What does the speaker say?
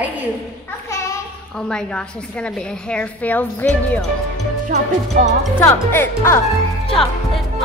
You. Okay. Oh my gosh, it's gonna be a hair fail video. Chop it off. Chop it up. Chop it.